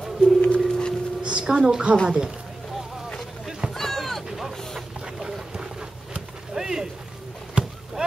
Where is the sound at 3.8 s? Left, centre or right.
Centre.